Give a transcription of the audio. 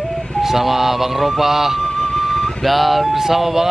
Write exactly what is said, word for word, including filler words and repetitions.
Bersama Bang Ropa dan bersama Bang.